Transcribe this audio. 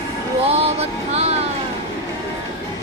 Wow, wat gaaf.